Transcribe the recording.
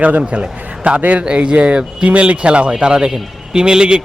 জন খেলে। তাদের এই যে প্রিমিয়ার লিগ খেলা হয়, তারা দেখেন প্রিমিয়ার লিগে।